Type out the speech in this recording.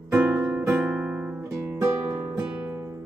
(no speech)